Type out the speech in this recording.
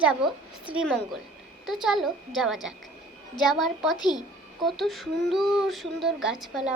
যাব শ্রীমঙ্গল। তো চলো যাওয়া যাক। যাওয়ার পথেই কত সুন্দর সুন্দর গাছপালা।